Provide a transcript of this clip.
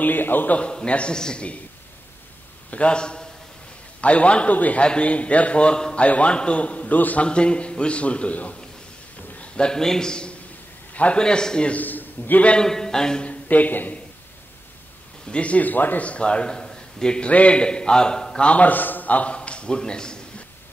Only out of necessity. Because I want to be happy, therefore I want to do something useful to you. That means happiness is given and taken. This is what is called the trade or commerce of goodness.